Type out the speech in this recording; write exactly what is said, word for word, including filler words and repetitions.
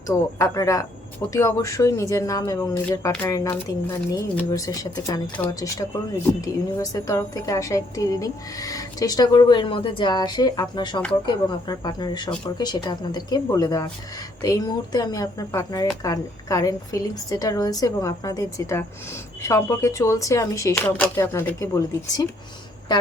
তো আপনারা অতি অবশ্যই নিজের নাম এবং নিজের পার্টনারের নাম তিনবার নিয়ে ইউনিভার্সের সাথে কানেক্ট হওয়ার চেষ্টা করুন। রিডিংটি ইউনিভার্সের তরফ থেকে আসা একটি রিডিং। চেষ্টা করবো এর মধ্যে যা আসে আপনার সম্পর্কে এবং আপনার পার্টনারের সম্পর্কে সেটা আপনাদেরকে বলে দেওয়ার। তো এই মুহূর্তে আমি আপনার পার্টনারের কারেন্ট ফিলিংস যেটা রয়েছে এবং আপনাদের যেটা সম্পর্কে চলছে আমি সেই সম্পর্কে আপনাদেরকে বলে দিচ্ছি। তার।